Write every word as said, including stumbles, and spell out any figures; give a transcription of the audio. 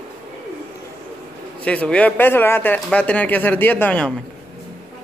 Si subió de peso, le va a, te- va a tener que hacer dieta, doña Omi.